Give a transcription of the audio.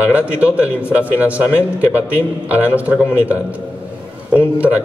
Malgrat i tot l'infrafinançament que patim a la nostra comunitat. Un.